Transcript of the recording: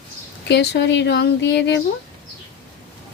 কেশরি রং দিয়ে দেব।